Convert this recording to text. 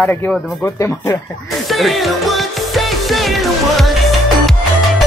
કેવો તમે ગોતે મારે.